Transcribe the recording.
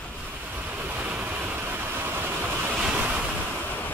(no speech)